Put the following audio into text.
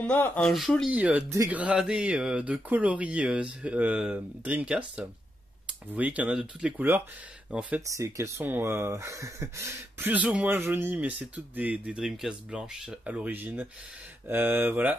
On a un joli dégradé de coloris Dreamcast. Vous voyez qu'il y en a de toutes les couleurs. En fait, c'est qu'elles sont plus ou moins jaunies, mais c'est toutes des Dreamcast blanches à l'origine. Voilà.